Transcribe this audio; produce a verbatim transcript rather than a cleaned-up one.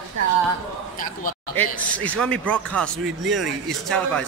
It's, it's gonna be broadcast. We literally, it's televised.